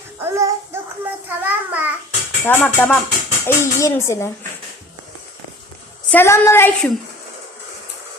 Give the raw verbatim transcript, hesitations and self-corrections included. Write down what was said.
Ona dokunma, tamam mı? Tamam tamam. İyi, yerim seni. Selamünaleyküm.